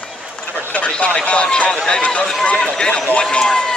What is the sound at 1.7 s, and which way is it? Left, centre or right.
Speech, centre.